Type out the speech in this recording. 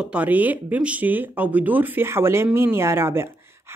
طريق بيمشي أو بدور فيه حوالين مين يا رابع؟